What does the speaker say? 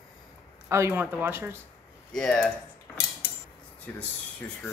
Oh, you want the washers? Yeah. See the two screws.